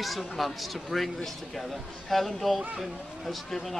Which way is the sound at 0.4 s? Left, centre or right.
Centre.